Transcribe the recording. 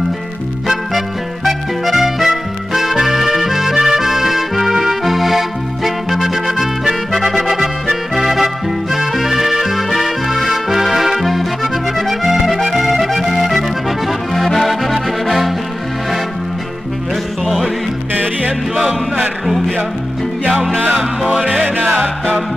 Estoy queriendo a una rubia y a una morena también.